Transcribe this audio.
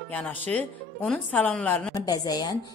Yanaşı, onun salonlarını bəzəyən